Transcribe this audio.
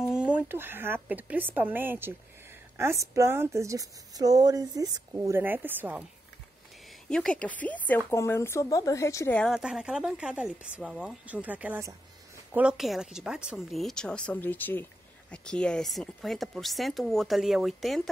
Muito rápido, principalmente as plantas de flores escuras, né, pessoal? E o que que eu fiz? Eu, como eu não sou boba, eu retirei ela, ela tava naquela bancada ali, pessoal, ó, junto com aquelas lá. Coloquei ela aqui debaixo de sombrite, ó, sombrite aqui é 50%, o outro ali é 80%,